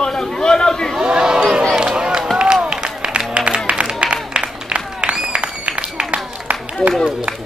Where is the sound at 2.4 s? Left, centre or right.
Right.